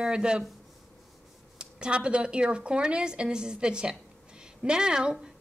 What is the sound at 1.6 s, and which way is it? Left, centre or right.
A woman's voice, centre.